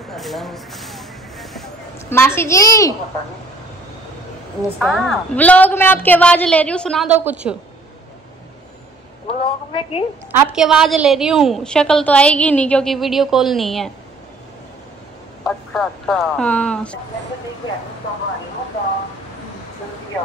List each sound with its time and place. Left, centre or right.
0.1 s a sound: centre
4.6 s a woman's voice: centre
9.3 s a woman's voice: left
10.3 s a woman's voice: centre
15.4 s a woman's voice: centre